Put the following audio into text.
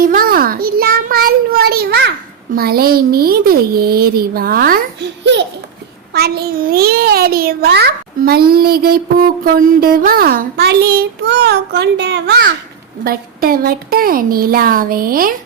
வா. இல்லாமல் ஓடி வா. மலை மீது ஏறி வா. மலை மீது ஏறி வா. மல்லிகை பூ கொண்டு வா. மல்லி பூ கொண்டு வா. வட்ட வட்ட நிலாவே.